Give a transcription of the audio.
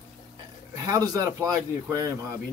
How does that apply to the aquarium hobby?